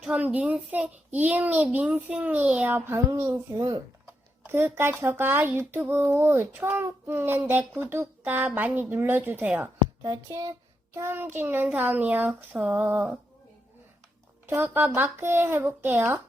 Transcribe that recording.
전 민승, 이름이 민승이에요. 박민승. 그러니까 제가 유튜브 처음 찍는데 구독과 많이 눌러주세요. 저 처음 찍는 사람이어서 제가 마크 해볼게요.